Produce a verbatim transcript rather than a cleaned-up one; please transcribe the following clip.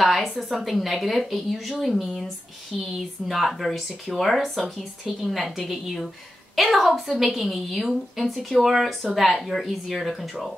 Guy says something negative, it usually means he's not very secure, so he's taking that dig at you in the hopes of making you insecure so that you're easier to control.